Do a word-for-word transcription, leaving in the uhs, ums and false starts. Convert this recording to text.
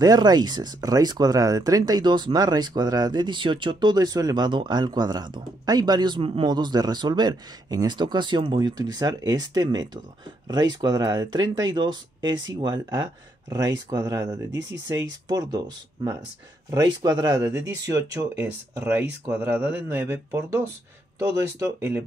De raíces, raíz cuadrada de treinta y dos más raíz cuadrada de dieciocho, todo eso elevado al cuadrado. Hay varios modos de resolver. En esta ocasión voy a utilizar este método. Raíz cuadrada de treinta y dos es igual a raíz cuadrada de dieciséis por dos más raíz cuadrada de dieciocho es raíz cuadrada de nueve por dos. Todo esto elevado.